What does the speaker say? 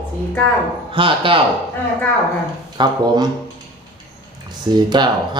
49 59 59ค่ะ ครับผม 49